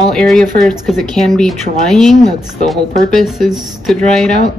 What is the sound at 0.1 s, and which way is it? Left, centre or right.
Speech, centre.